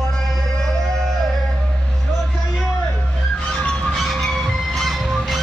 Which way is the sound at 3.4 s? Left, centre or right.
Centre.